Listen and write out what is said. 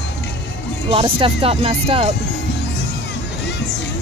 A lot of stuff got messed up.